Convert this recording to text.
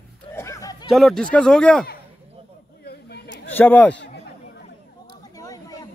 चलो, डिस्कस हो गया, शाबाश।